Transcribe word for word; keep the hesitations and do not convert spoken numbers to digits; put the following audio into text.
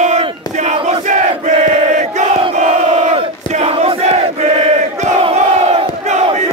Siamo sempre con voi, siamo sempre con voi.